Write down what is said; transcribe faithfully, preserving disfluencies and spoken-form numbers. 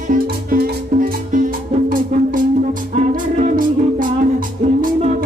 Yo estoy contento, agarro mi guitarra y mi motor.